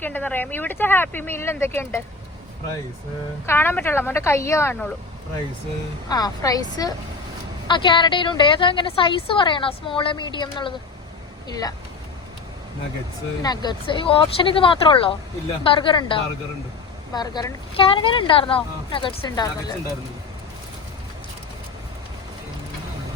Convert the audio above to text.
ഉണ്ടെന്നറിയാം. ഇവിടുത്തെ ഹാപ്പി മീലിൽ എന്തൊക്കെയുണ്ട്? ഫ്രൈസ്. കാണാൻ പറ്റുള്ളൂ, മോന്റെ കയ്യേ കാണുള്ളൂ. ഫ്രൈസ്. ആ, ഫ്രൈസ്. ആ, കാനഡയിലുണ്ട്. ഏതാ ഇങ്ങനെ സൈസ് പറയണോ? സ്മോള്, മീഡിയം എന്നുള്ളത് ഇല്ല. Nuggets. Nuggets option ഇത് മാത്രമേ ഉള്ളോ? ഇല്ല. ബർഗർ ഉണ്ടോ? ബർഗർ ഉണ്ട്. ബർഗർ കാനഡയിൽ ഉണ്ടായിരുന്നോ? നഗറ്റ്സ് ഉണ്ടായിരുന്നല്ലോ. നഗറ്റ്സ് ഉണ്ടായിരുന്നു.